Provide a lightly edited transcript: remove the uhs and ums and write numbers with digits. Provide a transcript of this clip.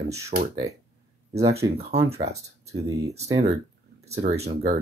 and short day. It is actually in contrast to the standard consideration of